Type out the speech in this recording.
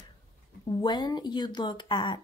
When you look at